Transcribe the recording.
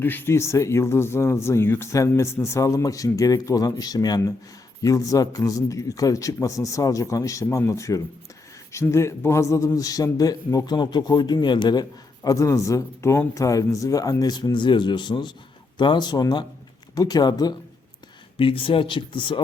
Düştüyse yıldızlarınızın yükselmesini sağlamak için gerekli olan işlemi, yani yıldız hakkınızın yukarı çıkmasını sağlayacak olan işlemi anlatıyorum. Şimdi bu hazırladığımız işlemde nokta nokta koyduğum yerlere adınızı, doğum tarihinizi ve anne isminizi yazıyorsunuz. Daha sonra bu kağıdı bilgisayar çıktısı